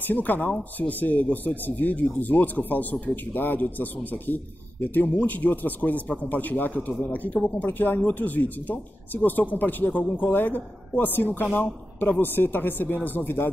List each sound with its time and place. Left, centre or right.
0.0 s speech: left